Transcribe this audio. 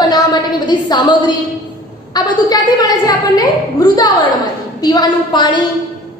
બનાવવા માટેની બધી સામગ્રી, આ બધું ક્યાંથી મળે છે આપણને? મૃદાવરણમાંથી. પીવાનું પાણી.